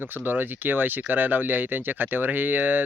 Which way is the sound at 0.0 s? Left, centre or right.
Right.